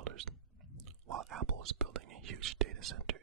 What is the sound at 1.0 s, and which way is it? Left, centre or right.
Whispering, right.